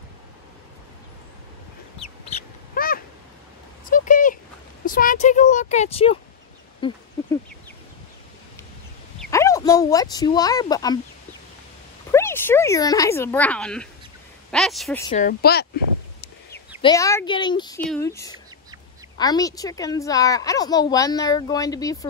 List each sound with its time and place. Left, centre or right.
2.7 s a sound: left
4.8 s a woman's voice: left
9.2 s speech: centre
12.1 s a woman's voice: centre
15.0 s speech: left
16.8 s a woman's voice: centre